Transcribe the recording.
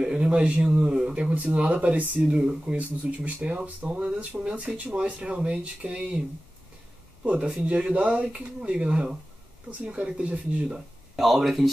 Eu não imagino ter acontecido nada parecido com isso nos últimos tempos. Então é nesses momentos que a gente mostra realmente quem, pô, tá afim de ajudar e quem não liga, na real. Então seja um cara que esteja afim de ajudar. A obra que a gente